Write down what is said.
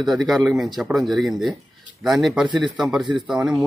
అధికారులకు మేము చెప్పడం జరిగింది. దాన్ని పరిశీలిస్తామని.